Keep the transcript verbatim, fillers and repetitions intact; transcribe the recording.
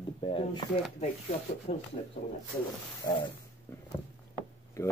The bed. Go check to make sure I put pillow slips on that pillow. All right.